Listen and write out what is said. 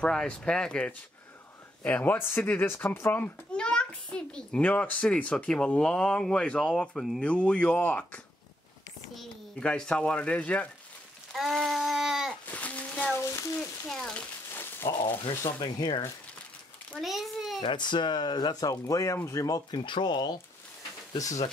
Surprise package. And what city did this come from? New York City. New York City. So it came a long ways, all up from New York. City. You guys tell what it is yet? No, we can't tell. Uh-oh, here's something here. What is it? That's a Williams remote control. This is a